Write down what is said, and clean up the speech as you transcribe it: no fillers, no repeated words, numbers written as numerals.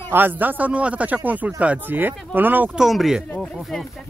Ați dat sau nu ați dat acea consultație în luna octombrie?